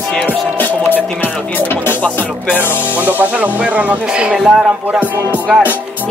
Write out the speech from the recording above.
Cierro, sentí como te tiemblan los dientes cuando pasan los perros. Cuando pasan los perros, no sé si me ladran por algún lugar.